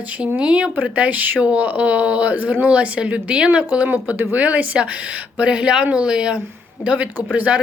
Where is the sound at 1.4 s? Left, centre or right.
Right.